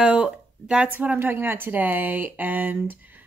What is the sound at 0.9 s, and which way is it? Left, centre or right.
Speech, right.